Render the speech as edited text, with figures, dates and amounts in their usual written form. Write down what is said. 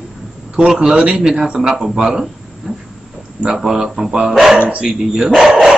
Tool ខាងលើនេះមានថាសម្រាប់បង្វិលណាសម្រាប់បង្វិល 3D យើង។